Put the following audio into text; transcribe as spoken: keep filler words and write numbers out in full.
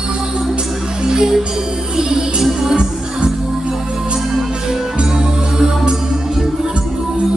ให้พี่พ้นผ่าน